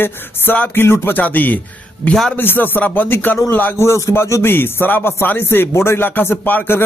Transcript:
शराब की लूट मचा दी। बिहार में जिस तरह शराबबंदी कानून लागू है, उसके बावजूद भी शराब आसानी से बॉर्डर इलाका से पार कर।